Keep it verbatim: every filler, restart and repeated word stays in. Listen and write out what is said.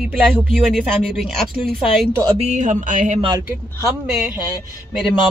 People, I hope you and your family are doing absolutely fine. तो अभी हम आए हैं मार्केट, हम में हैं मेरे मामा।